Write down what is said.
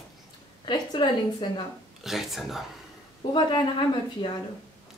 Rechts- oder Linkshänder? Rechtshänder. Wo war deine Heimatfiliale?